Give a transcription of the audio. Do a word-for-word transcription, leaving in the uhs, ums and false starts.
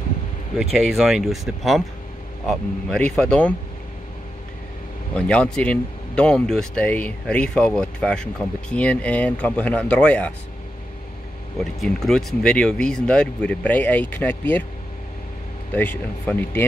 We kunnen zijn, dus de pump op een Rifa-dam. Und ganz in den Dam dus de Rifa wat zwischen Campo tien en Campo honderddrie is. Wat ik in het grootste Video wiesen deed, wo de Brei eingeknackt wird. Dat is van die.